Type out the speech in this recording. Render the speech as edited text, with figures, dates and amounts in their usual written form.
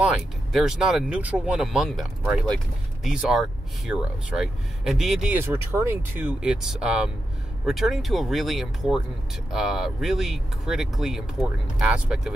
There's not a neutral one among them, right? Like, these are heroes, right? And D&D is returning to a really important, really critically important aspect of